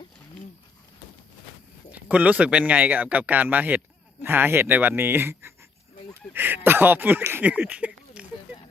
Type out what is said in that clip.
คุณรู้สึกเป็นไงกับการมาหาเห็ดในวันนี้ ตอบ